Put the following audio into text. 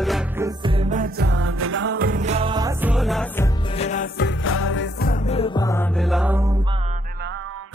से मैं चांद लाऊंगा, 16 17 सितारे संग बांध लाऊंगा।